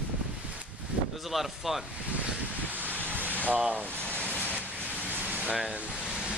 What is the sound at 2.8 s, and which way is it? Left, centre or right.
Wind, right.